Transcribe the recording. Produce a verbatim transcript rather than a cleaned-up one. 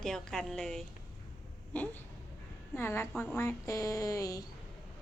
เดียวกันเลย เอ๊ะ น่ารักมากๆเลย